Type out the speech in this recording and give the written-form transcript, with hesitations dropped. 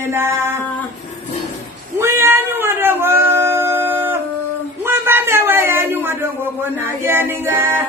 Na. Ŋun ye ɲuman dɔn ko, n ba bɛ wa ye ɲuman dɔn ko, ko na yɛ nin kɛ.